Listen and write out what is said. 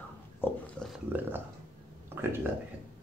of the thriller. I'm going to do that again.